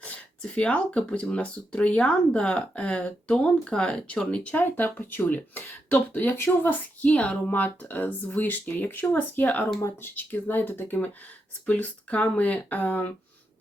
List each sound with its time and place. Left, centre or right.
0.0 s speech: left
4.5 s speech: left
7.1 s speech: left